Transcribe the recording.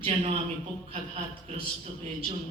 যেন আমি পক্ষাঘাতগ্রস্ত হয়ে।